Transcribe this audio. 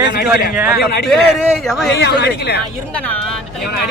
பேரு எவன் என்ன சொல்றது? நான் இருந்தனா அந்த இடத்துல.